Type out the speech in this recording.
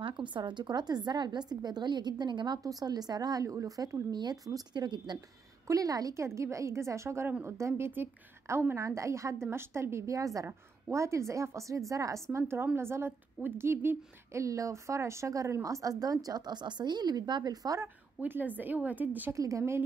معاكم ساره. ديكورات الزرع البلاستيك بقت غالية جدا يا جماعة، بتوصل لسعرها لالوفات والميات، فلوس كتيرة جدا. كل اللي عليكي هتجيبي اي جذع شجرة من قدام بيتك أو من عند اي حد مشتل بيبيع زرع، وهتلزقيها في قصريه زرع اسمنت رملة زلط، وتجيبي الفرع الشجر المقصقص ده انت هتقصقصيه اللي بيتباع بالفرع وتلزقيه، وهتدي شكل جمالي.